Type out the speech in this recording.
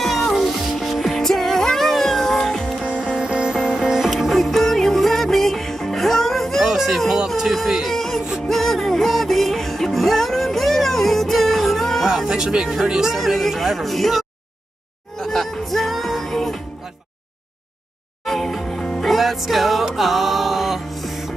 Down. Oh, so you pull up 2 feet. Wow, thanks for being courteous to every other driver. Let's go all.